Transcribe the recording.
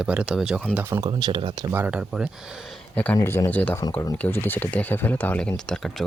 পারে। তবে যখন দাফন করবেন সেটা রাত্রে 12টার পরে একা নির্জনে যেয়ে দাফন করবেন। কেউ যদি সেটা দেখে ফেলে তাহলে কিন্তু তার কার্য।